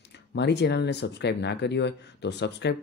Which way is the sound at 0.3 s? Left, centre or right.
Left.